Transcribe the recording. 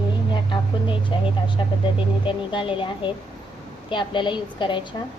ह्या टाकून द्यायच्या आहेत. अशा पद्धतीने त्या निघालेल्या आहेत, त्या आपल्याला यूज करायच्या.